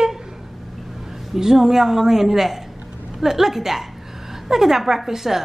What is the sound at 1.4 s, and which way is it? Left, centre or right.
A woman's voice, centre.